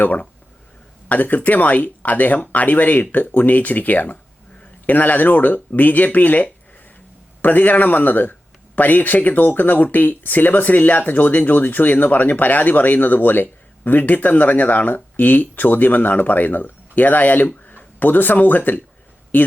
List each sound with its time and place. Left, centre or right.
1.0 s speech: left